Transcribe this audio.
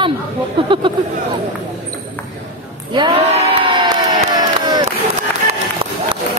Ya.